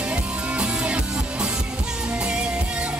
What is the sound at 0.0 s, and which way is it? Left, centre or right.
Music, right.